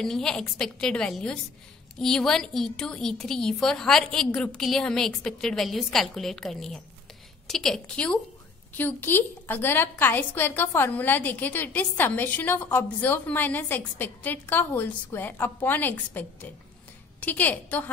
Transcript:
करनी है expected values E1, E2, E3, E4, हर एक ग्रुप के लिए हमें expected values calculate करनी है, ठीक है। क्यों? क्योंकि अगर आप काई स्क्वायर का फॉर्मूला देखें तो it is summation of observed minus expected का whole square upon expected, ठीक है। तो।